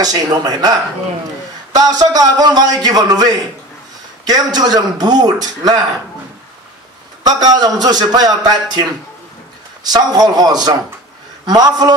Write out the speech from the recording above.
Sei nom ahi na. Tahsa galvon vang ikivon uve. Keng chu jong boot na. Paka jong chu sepai a type thim. Sangkhol ho jong. Muffler.